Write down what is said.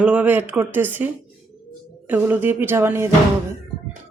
ভালোভাবে অ্যাড করতেছি। এগুলো দিয়ে পিঠা বানিয়ে দেওয়া হবে।